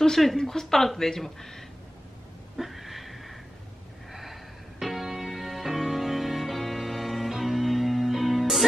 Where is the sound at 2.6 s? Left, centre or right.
Centre.